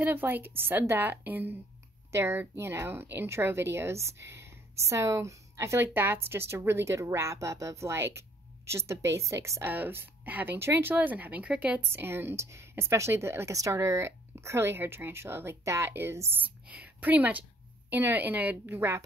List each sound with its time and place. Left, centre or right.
0.0 s speech: right
9.7 s a woman's voice: right
11.8 s speech: right
16.3 s a woman's voice: right
18.7 s speech: right